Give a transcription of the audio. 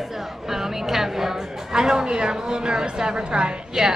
So I don't eat caviar. I don't either. I'm a little nervous to ever try it. Yeah.